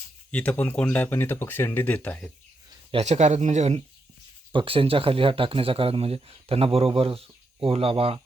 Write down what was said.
इथं पण कोंडा आहे, पण इथं पक्षी अंडी देत आहेत. याचे कारण म्हणजे पक्ष्यांच्या खाली हा टाकण्याचं कारण म्हणजे त्यांना बरोबर ओलावा.